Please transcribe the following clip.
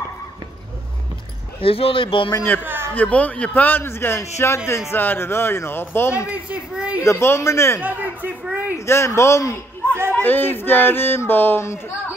He's only bumming your partner's getting shagged inside of there, you know. Bummed. 73. They're bumming him. 73. He's getting bummed. 73. He's getting bummed.